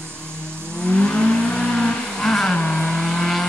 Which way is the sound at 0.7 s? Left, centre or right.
Left.